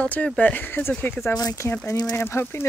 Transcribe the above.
Shelter, but it's okay because I want to camp anyway. I'm hoping